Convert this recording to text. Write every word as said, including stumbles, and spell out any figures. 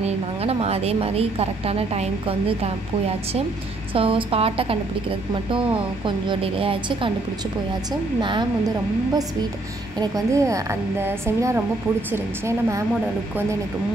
பண்ணியிருந்தாங்க. நம்ம அதே மாதிரி கரெக்டான டைமுக்கு வந்து க போயாச்சு. ஸோ ஸ்பாட்டை கண்டுபிடிக்கிறதுக்கு மட்டும் கொஞ்சம் டிலே ஆயிடுச்சு, கண்டுபிடிச்சி போயாச்சு. மேம் வந்து ரொம்ப ஸ்வீட். எனக்கு வந்து அந்த செமினார் ரொம்ப பிடிச்சிருந்துச்சி. ஏன்னா மேமோட லுக் வந்து எனக்கு ரொம்ப.